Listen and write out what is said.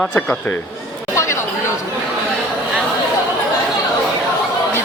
만화책 같아. 팍에다 올려줘.